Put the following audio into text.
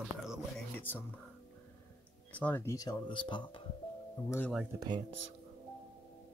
Out of the way and get some. It's a lot of detail to this pop. I really like the pants.